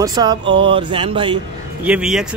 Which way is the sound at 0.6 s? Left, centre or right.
Centre.